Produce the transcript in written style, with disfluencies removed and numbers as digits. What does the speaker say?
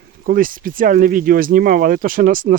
Колись спеціальне відео знімав, але то ще на.